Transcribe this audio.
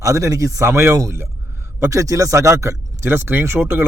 അതിനെനിക്ക് സമയവുമില്ല. പക്ഷേ ചില സഖാക്കൾ ചില സ്ക്രീൻഷോട്ടുകൾ